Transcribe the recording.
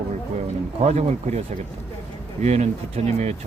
구해오는 과정을 그려 새겼다. 위에는 부처님의.